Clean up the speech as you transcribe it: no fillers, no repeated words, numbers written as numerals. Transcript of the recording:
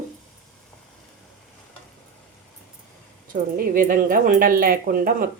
చూడండి, ఈ విధంగా ఉండలు లేకుండా మొత్తం.